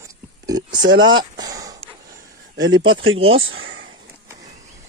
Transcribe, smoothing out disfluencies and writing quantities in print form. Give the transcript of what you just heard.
Celle-là, elle n'est pas très grosse.